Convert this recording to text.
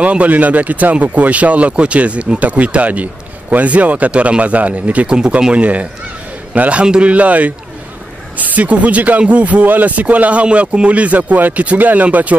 Mambo aliniambia kitambo kuwa inshallah coaches nitakuhitaji kuanzia wakati wa Ramadhani, nikikumbuka mwenyewe, na alhamdulillah sikuvunjika nguvu wala sikuwa na hamu ya kumuuliza kwa kitu gani ambacho.